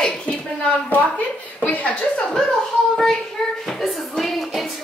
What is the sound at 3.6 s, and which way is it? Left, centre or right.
Speech, centre.